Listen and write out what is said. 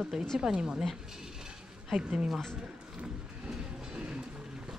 ょっと市場にもね入ってみます。